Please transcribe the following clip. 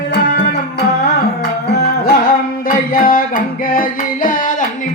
தானம்மா. ராந்தையா கங்கையில தண்ணி.